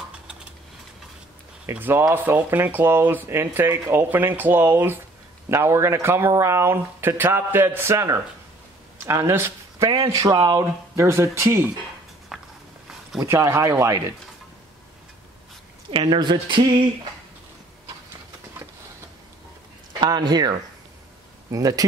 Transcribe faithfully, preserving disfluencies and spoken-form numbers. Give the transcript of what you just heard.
Exhaust open and closed, intake open and closed. Now we're gonna come around to top dead center. On this fan shroud, there's a T, which I highlighted. And there's a T on here. And the T